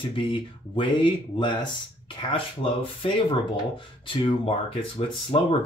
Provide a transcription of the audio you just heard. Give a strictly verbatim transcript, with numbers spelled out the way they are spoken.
To be way less cash flow favorable to markets with slower.